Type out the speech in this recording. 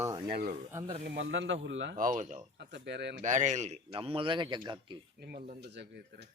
ನೆಲ್ಲೂರು. ಅಂದ್ರೆ ನಿಮ್ಮ ಹೊಲ್ದಂದ ಹುಲ್ಲ? ಹೌದು. ಅಂತ ಬೇರೆ ಏನು? ಬೇರೆ ಇಲ್ರಿ, ನಮ್ಮದಾಗ ಜಗ್ಗ ಹಾಕ್ತೀವಿ. ನಿಮ್ಮ ಹೊಲ್ದಂದ ಜಗ ಐತ್ರಿ.